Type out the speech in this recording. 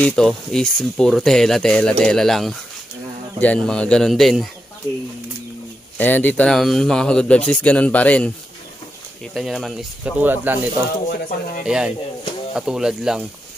Dito is puro tela, tela, tela lang. Diyan, mga ganun din. And dito naman mga good vibes is ganun pa rin. Kita nyo naman is katulad lang nito. Ayan, katulad lang.